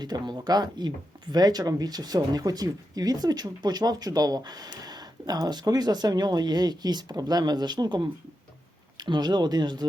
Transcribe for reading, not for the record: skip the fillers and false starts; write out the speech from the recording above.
Літр молока і вечором більше всього не хотів. І він себе почував чудово. Скоріше за все, в нього є якісь проблеми за шлунком. Можливо, один з